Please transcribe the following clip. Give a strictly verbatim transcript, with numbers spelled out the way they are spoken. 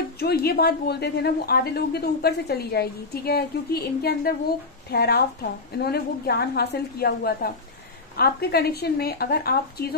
जो ये बात बोलते थे ना वो आधे लोगों के तो ऊपर से चली जाएगी, ठीक है, क्योंकि इनके अंदर वो ठहराव था, इन्होंने वो ज्ञान हासिल किया हुआ था। आपके कनेक्शन में अगर आप चीजों